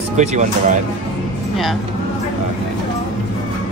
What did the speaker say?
Squidgy ones arrived. Yeah. Okay.